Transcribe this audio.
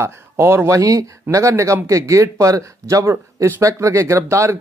और वहीं नगर निगम के गेट पर जब इंस्पेक्टर के गिरफ्तार।